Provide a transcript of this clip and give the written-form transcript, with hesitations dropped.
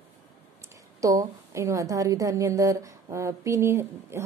તો એનું આધાર વિધાનની અંદર પીની.